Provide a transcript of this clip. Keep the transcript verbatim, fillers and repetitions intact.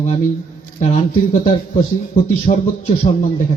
আমি তার আন্তরিকতার প্রতি- প্রতি সর্বোচ্চ সম্মান দেখা।